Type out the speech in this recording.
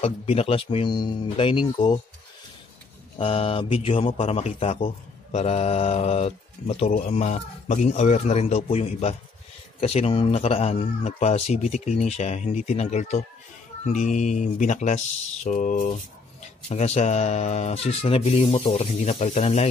Pag binaklas mo yung lining ko, video mo para makita ko, para maturo, maging aware na rin daw po yung iba. Kasi nung nakaraan, nagpa CVT cleaning siya, hindi tinanggal to, hindi binaklas. So hanggang sa since na nabili yung motor, hindi napalitan ng lining.